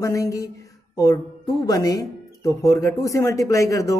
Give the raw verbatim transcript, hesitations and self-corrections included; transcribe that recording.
बनेंगी और टू बने तो फोर का टू से मल्टीप्लाई कर दो।